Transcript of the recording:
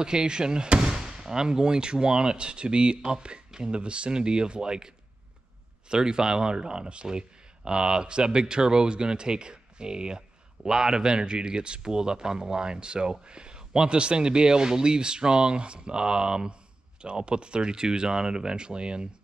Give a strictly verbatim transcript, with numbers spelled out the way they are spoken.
Application, I'm going to want it to be up in the vicinity of like thirty-five hundred, honestly, uh, 'cause that big turbo is gonna take a lot of energy to get spooled up on the line. So want this thing to be able to leave strong. Um, so I'll put the thirty-twos on it eventually and